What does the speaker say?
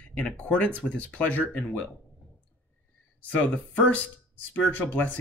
in accordance with his pleasure and will. So the first spiritual blessing